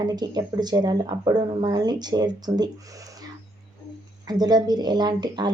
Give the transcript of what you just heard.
ఎప్పుడు చేరాలో అప్పుడు మనల్ని చేరుతుంది. అందులో మీరు ఎలాంటి.